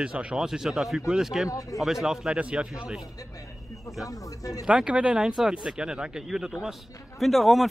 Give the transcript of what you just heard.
Ist eine Chance, es hat auch viel Gutes gegeben, aber es läuft leider sehr viel schlecht. Okay. Danke für den Einsatz. Bitte gerne, danke. Ich bin der Thomas. Ich bin der Roman.